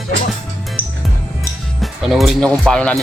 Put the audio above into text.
Panoorin nyo kung paano namin.